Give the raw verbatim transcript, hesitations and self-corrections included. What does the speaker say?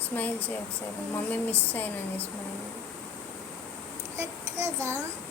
Smile చేయి ఒకసారి. Mummy miss అయినా నీ స్మైల్. కదా.